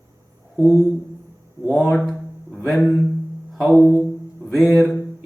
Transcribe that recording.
Who, what, when, how, where.